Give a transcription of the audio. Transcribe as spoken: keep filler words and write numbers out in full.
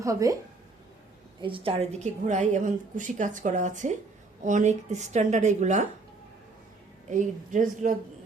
হবে। এই যে চারিদিকে ঘোরাই এবং কুশি কাজ করা আছে, অনেক স্ট্যান্ডার্ড এগুলা। এই ড্রেসগুলো।